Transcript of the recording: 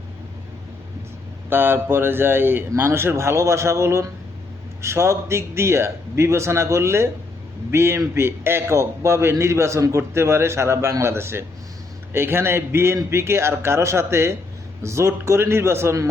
তারপরে যাই মানুষের ভালোবাসা বলুন, সব দিক দিয়া বিবেচনা করলে বিএনপি এককভাবে নির্বাচন করতে পারে সারা বাংলাদেশে। এখানে বিএনপিকে আর কারো সাথে জোট করে নির্বাচন।